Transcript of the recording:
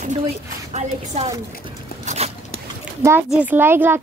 Lui Alexandru. Dați dislike la.